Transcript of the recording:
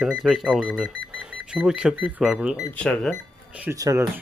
Direkt algılıyor. Şimdi bu köpük var burada içeride. Şu içeride.